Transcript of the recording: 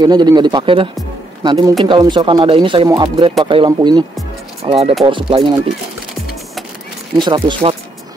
Akhirnya jadi nggak dipakai dah. Nanti mungkin kalau misalkan ada ini saya mau upgrade pakai lampu ini. Kalau ada power supply-nya nanti. Ini 100 watt.